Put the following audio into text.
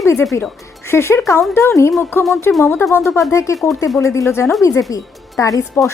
বিজেপিরও। শেষের কাউন্টডাউনই মুখ্যমন্ত্রী মমতা বন্দ্যোপাধ্যায়কে করতে বলে দিল যেন বিজেপি। তারই স্পষ্ট।